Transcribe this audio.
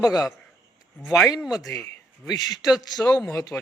बघा, वाईनमध्ये विशिष्ट चव महत्त्वाची.